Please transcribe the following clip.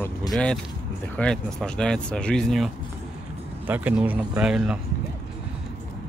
Гуляет, отдыхает, наслаждается жизнью. Так и нужно, правильно.